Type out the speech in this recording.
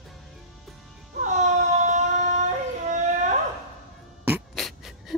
Oh, yeah.